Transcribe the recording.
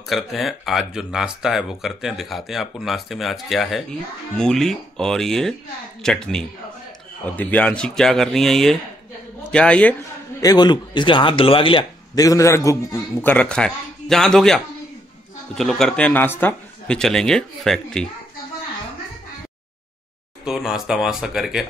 करते हैं आज जो नाश्ता है वो करते हैं, दिखाते हैं आपको नाश्ते में आज क्या है। मूली और ये चटनी। और दिव्यांशी क्या कर रही है, ये क्या है ये? ए गोलू इसके हाथ धुलवा के लिया, देखो तुमने जरा कर रखा है, जहाँ हाथ हो गया। तो चलो करते हैं नाश्ता, फिर चलेंगे फैक्ट्री। तो नाश्ता वास्ता करके।